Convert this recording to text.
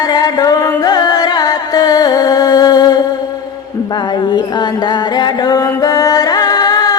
डोंगरात, बाई अंधाऱ्या डोंगरात.